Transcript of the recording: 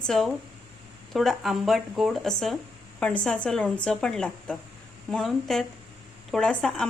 चव थोडं आंबट गोड असं फणसाचं लोणचं पण लागतं, म्हणून त्यात थोडासा.